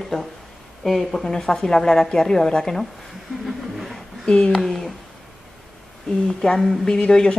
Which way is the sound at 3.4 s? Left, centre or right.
Centre.